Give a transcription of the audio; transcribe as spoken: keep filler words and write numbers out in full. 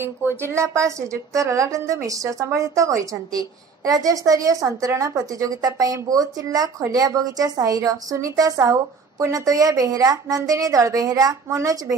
ଙ୍କୁ ଜିଲ୍ଲାପାଳ ଶ୍ରୀଯୁକ୍ତ ଲଲାଟେନ୍ଦୁ ମିଶ୍ର ସମ୍ବର୍ଦ୍ଧିତ କରିଛନ୍ତି। ରାଜ୍ୟସ୍ତରୀୟ ସନ୍ତରଣ ପ୍ରତିଯୋଗିତା ପାଇଁ ବୌଦ୍ଧ ଜିଲ୍ଲା ଖଲିଆ ବଗିଚା ସାହିର ସୁନିତା ସାହୁ, ପୂର୍ଣ୍ଣତୋୟା ବେହେରା, ନନ୍ଦିନୀ ଦଳବେହେରା, ମନୋଜ।